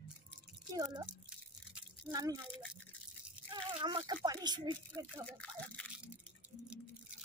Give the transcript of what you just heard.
কি হলো? আমি হারলো, আমাকে পানিশমেন্ট পেতে হবে।